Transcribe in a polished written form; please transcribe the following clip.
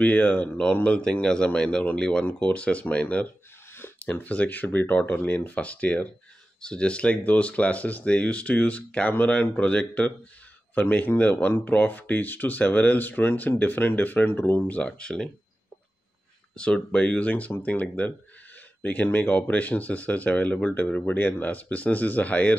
Be a normal thing as a minor, only one course as minor, and physics should be taught only in first year. So just like those classes, they used to use camera and projector for making the one prof teach to several students in different, different rooms actually. So by using something like that, we can make operations research available to everybody, and as business is a higher